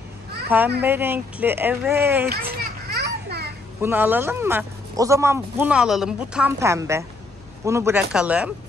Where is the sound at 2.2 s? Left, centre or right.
Right.